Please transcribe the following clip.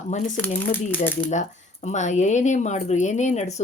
ಮನಸ್ಸು ನೆಮ್ಮದಿ ಇರೋದಿಲ್ಲ. ಏನೇ ಮಾಡಿದ್ರು, ಏನೇ ನಡೆಸು.